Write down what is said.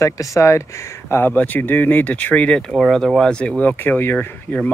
Insecticide, but you do need to treat it or otherwise it will kill your